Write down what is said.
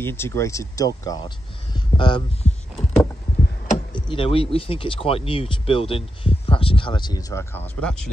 Integrated Dogguard. You know, we think it's quite new to build in practicality into our cars, but actually